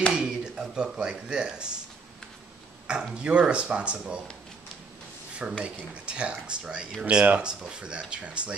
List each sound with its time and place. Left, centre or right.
0.1 s speech: centre
3.2 s speech: centre
5.4 s speech: centre